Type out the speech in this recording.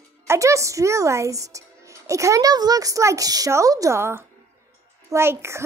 I just realized it kind of looks like Shelda. Like